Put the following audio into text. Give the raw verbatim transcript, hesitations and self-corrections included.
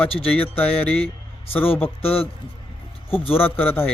जय्यत तयारी सर्व भक्त खूप जोरात करत आहे.